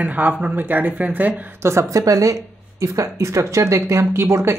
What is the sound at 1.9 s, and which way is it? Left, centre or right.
Speech, right.